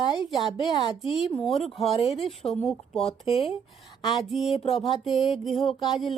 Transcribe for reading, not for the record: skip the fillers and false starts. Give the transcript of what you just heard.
যাবে আজি মোর ঘরের সম্মুখ পথে, আজি এ প্রভাতে গৃহকাজ।